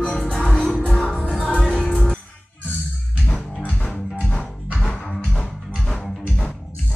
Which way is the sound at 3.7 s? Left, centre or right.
Left.